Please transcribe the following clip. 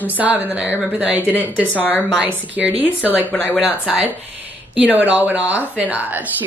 Saab, and then I remember that I didn't disarm my security, so like when I went outside, you know, it all went off, and she